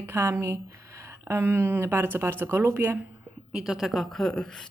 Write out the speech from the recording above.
Bardzo, bardzo go lubię. I do tego.